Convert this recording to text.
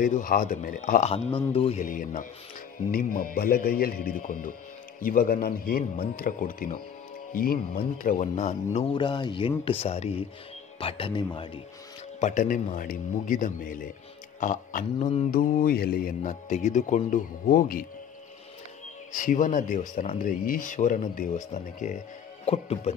ಆದ ಮೇಲೆ ಆ 11 ಎಲೆಯನ್ನು ನಿಮ್ಮ ಬಲಗೈಯಲ್ಲಿ ಹಿಡಿದುಕೊಂಡು, ಇವಾಗ ನಾನು ಏನು ಮಂತ್ರ ಕೊಡ್ತೀನೋ ಈ ಮಂತ್ರವನ್ನು 108 ಸಾರಿ ಪಠನೆ ಮಾಡಿ. ಪಠನೆ ಮಾಡಿ ಮುಗಿದ ಮೇಲೆ ಆ 11 ಎಲೆಯನ್ನು ತೆಗೆದುಕೊಂಡು ಹೋಗಿ ಶಿವನ ದೇವಸ್ಥಾನ ಅಂದರೆ ಈಶ್ವರನ ದೇವಸ್ಥಾನಕ್ಕೆ ಕೊಟ್ಟು ಬನ್ನಿ.